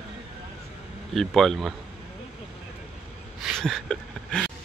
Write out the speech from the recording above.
И пальмы.